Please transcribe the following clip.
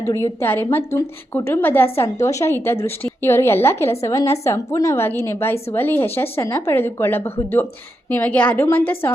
ದುಡಿಯುತ್ತಾರೆ ಮತ್ತು ಕುಟುಂಬದ ಸಂತೋಷ ಹಿತದೃಷ್ಟಿ ಇವರು ಎಲ್ಲ ಕೆಲಸವನ್ನು ಸಂಪೂರ್ಣವಾಗಿ ನಿಭಾಯಿಸುವಲ್ಲಿ ಯಶಸ್ಸನ್ನು ಪಡೆದುಕೊಳ್ಳಬಹುದು. ನಿಮಗೆ ಹನುಮಂತ.